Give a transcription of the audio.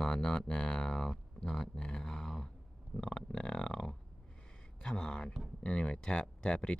On, not now. Not now. Not now. Come on. Anyway, tap, tappity.